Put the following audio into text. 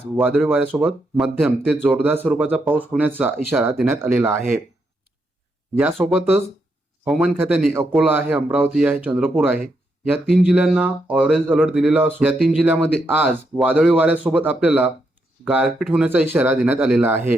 वादळी वाऱ्यासोबत मध्यम ते जोरदार स्वरूपाचा पाऊस होण्याचा इशारा देण्यात आलेला आहे. यासोबतच हवामान खात्याने अकोला आहे, अमरावती आहे, चंद्रपूर आहे या तीन जिल्ह्यांना ऑरेंज अलर्ट दिलेला असून या तीन जिल्ह्यामध्ये आज वादळी वाऱ्यासोबत आपल्याला गारपीट होण्याचा इशारा देण्यात आलेला आहे.